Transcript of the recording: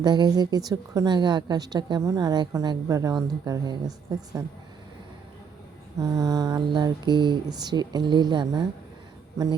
দেখাইছে কিছুক্ষণ আগে আকাশটা কেমন, আর এখন একবারে অন্ধকার হয়ে গেছে, দেখছেন? আল্লাহর কি লীলা না, মানে।